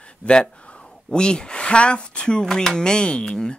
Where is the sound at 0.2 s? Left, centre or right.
Left.